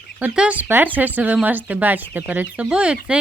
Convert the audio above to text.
Отож, перше, що ви можете бачити перед собою, це